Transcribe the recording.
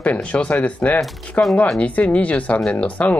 ペーンの詳細ですね。期間が2023年の3